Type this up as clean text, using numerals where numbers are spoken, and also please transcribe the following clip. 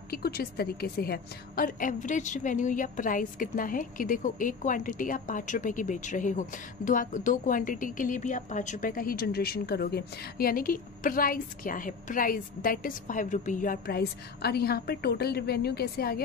आपकी कुछ इस तरीके से है। और एवरेज रेवेन्यू या प्राइस कितना है कि देखो एक क्वांटिटी आप 5 रुपए की बेच रहे हो, दो क्वांटिटी के लिए भी आप 5 रुपए का ही जनरेशन करोगे, यानी कि प्राइस क्या है, price that is 5 rupee your price. और यहाँ पर टोटल रेवेन्यू कैसे आ गया?